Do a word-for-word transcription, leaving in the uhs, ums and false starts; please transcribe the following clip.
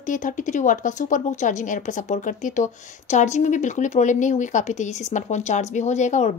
है। Thirty three वाट का super VOOC charging adapter support करती है, तो चार्जिंग में भी बिल्कुल भी प्रॉब्लम नहीं होगी, काफ़ी तेज़ी से स्मार्टफोन चार्ज भी हो जाएगा और।